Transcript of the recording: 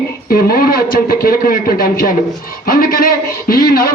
ఈ మూడు అత్యంత కీలకమైనటువంటి అంశాలు. అందుకనే ఈ